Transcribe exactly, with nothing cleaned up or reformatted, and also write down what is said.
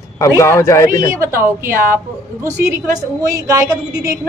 अब गांव जाए भी ये बताओ कि आप उसी रिक्वेस्ट वही गाय का दूध ही देखना।